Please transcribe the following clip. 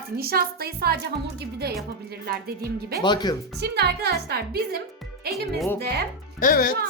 Nişastayı sadece hamur gibi de yapabilirler dediğim gibi. Bakın. Şimdi arkadaşlar bizim elimizde Evet.